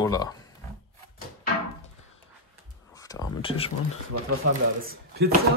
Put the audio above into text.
Cola. Auf der armen Tisch, Mann. Was haben wir alles? Pizza?